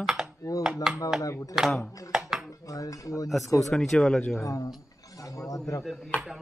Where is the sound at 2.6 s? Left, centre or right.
Left.